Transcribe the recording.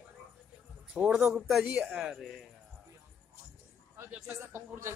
छोड़ दो गुप्ता जी। अरे। जब तक कपूर।